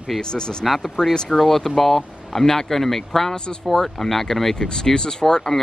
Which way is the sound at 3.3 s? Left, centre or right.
Centre.